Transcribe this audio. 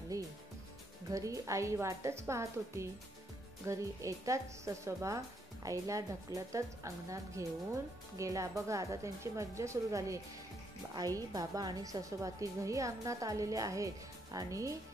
घरी आई वाटच पाहत होती. घरी येताच ससोबा आईला ढकलतच अंगणात घेऊन गेला. बघा, आता त्यांची मज्जा सुरू झाली. आई, बाबा आणि ससोबा तिघही अंगणात आलेले आहेत आणि.